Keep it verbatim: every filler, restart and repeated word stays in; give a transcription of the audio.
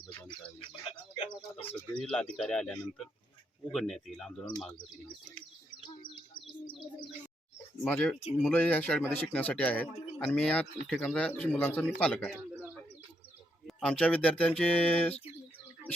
बजावणी करावी लागली. आता सदरील अधिकारी आल्यानंतर उघडण्यात येईल, आंदोलन मागे घेण्यात येईल. माझे मुलं या शाळेमध्ये शिकण्यासाठी आहेत आणि मी या ठिकाणचा मुलांचा मी पालक आहे. आमच्या विद्यार्थ्यांचे.